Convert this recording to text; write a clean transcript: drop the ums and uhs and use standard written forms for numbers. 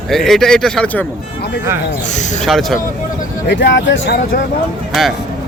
এটা 6.5 মণ। 6.5 মণ। এটা আছে 6.5 মণ। হ্যাঁ।